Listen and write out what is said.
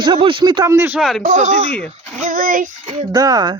Вже більш ми там не жаримо, все, диви. Дивись. Да.